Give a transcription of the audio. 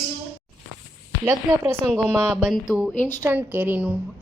લગ્ન પ્રસંગોમાં બનતું ઇન્સ્ટન્ટ કેરીનું.